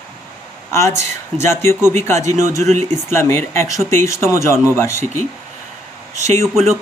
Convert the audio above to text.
আজ জাতীয় কবি কাজী নজরুল ইসলামের 123তম জন্মবার্ষিকী। সেই উপলক্ষে।